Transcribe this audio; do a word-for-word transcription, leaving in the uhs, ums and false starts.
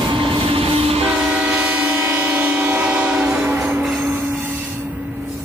(no speech)